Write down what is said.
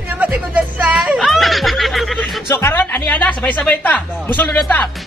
So karon ani ana sabay-sabay ta. Musulod na ta.